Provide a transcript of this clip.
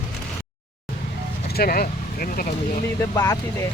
ಅಷ್ಟೇನಾ? ಏನು? ಇಲ್ಲಿ ಇದೆ, ಬಾತ್ ಇದೆ.